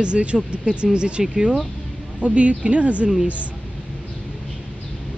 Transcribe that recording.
Çok dikkatimizi çekiyor. O büyük güne hazır mıyız?